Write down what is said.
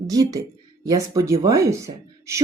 Діти, я сподіваюся, що